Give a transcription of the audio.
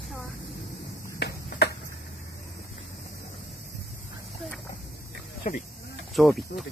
チョビ。チョビ。